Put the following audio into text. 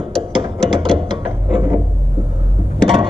(no speech)